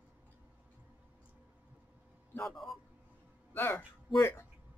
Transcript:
No, no. There. Where?